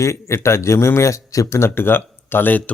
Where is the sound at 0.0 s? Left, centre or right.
Left.